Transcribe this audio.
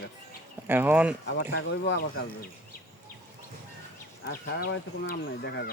এখন আবার টাকা হইব, আবার কাজ ধরবো। আর সারা বাড়িতে কোনো আম নাই দেখা যায়।